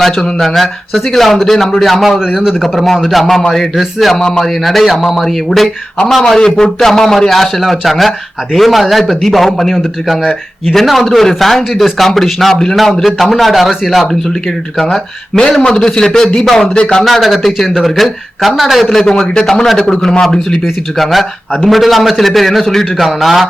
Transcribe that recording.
வந்திருந்தாங்க. சசிகலா வந்துட்டு நம்மளுடைய அம்மா அவர்கள் இருந்ததுக்கு அப்புறமா வந்துட்டு அம்மா மாதிரியே ட்ரெஸ், அம்மா மாதிரியே நடை, அம்மா மாதிரியே உடை, அம்மா மாதிரியே பொட்டு, அம்மா மாதிரியே ஆஷ் எல்லாம் வச்சாங்க. அதே மாதிரி தான் இப்ப தீபாவும் பண்ணி வந்துட்டு இருக்காங்க. இது என்ன வந்துட்டு ஒரு ஃபேன்சி ட்ரெஸ் காம்படிஷனா, அப்படி இல்லைன்னா வந்துட்டு தமிழ்நாடு அரசியலா அப்படின்னு சொல்லிட்டு கேட்டுட்டு இருக்காங்க. மேலும் வந்துட்டு சில பேர் தீபா வந்துட்டு கர்நாடகத்தை சேர்ந்தவர்கள், கர்நாடகத்துல இருக்கவங்க கிட்ட தமிழ்நாட்டை கொடுக்கணுமா அப்படின்னு சொல்லி பேசிட்டு இருக்காங்க. அது மட்டும் இல்லாம சில பேர் என்ன சொல்லிட்டு இருக்காங்கன்னா,